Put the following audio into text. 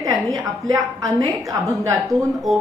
त्यांनी आपल्या अनेक अभंगातून.